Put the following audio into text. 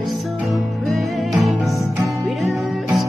So praise with.